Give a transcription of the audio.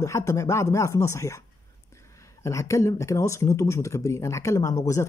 حتى بعد ما يعرف انها صحيحه. أنا هتكلم، لكن أنا واثق ان أنتم مش متكبرين. أنا هتكلم عن معجزات.